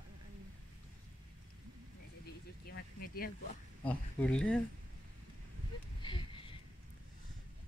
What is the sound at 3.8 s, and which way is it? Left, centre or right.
Speech, centre.